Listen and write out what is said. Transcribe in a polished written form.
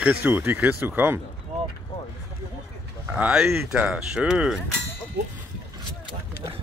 Kriegst du, die kriegst du, komm. Alter, schön.